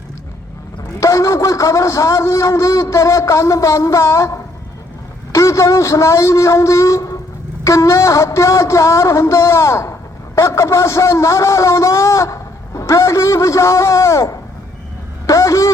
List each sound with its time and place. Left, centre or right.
0.9 s a man's voice: left